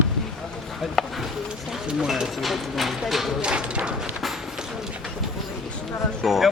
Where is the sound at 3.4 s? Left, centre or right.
Right.